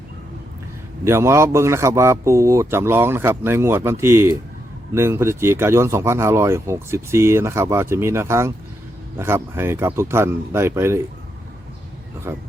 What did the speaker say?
เดี๋ยวมาเบิ่งนะครับว่าปู่จำลองนะครับในงวดวันที่ 1 พฤศจิกายน 2564 นะครับ ว่าจะมีแนวทาง นะครับ ให้กับทุกท่านได้ไป นะครับ